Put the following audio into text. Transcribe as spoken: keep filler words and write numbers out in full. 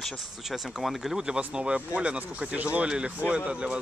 Сейчас с участием команды «Голливуд» для вас новое поле. Насколько тяжело или легко это для вас?